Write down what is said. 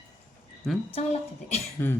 चांगलं लागतं ते.